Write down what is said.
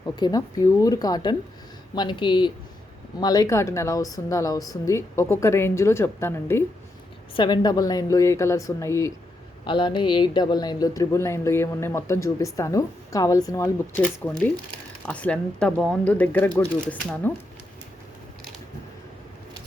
ఓకేనా? Pure cotton, మనకి malai cotton ఎలా వస్తుందో అలా వస్తుంది. ఒక్కొక్క రేంజ్లో చెప్తానండి. 799లో ఏ కలర్స్ ఉన్నాయి, అలానే 899లో, 999లో ఏమున్నాయి మొత్తం చూపిస్తాను. కావాల్సిన వాళ్ళు బుక్ చేసుకోండి. అసలు ఎంత బాగుందో దగ్గరకు కూడా చూపిస్తున్నాను.